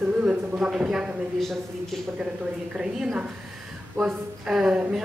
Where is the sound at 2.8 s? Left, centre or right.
Centre.